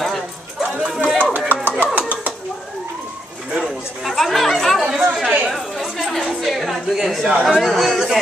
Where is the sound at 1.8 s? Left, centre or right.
Right.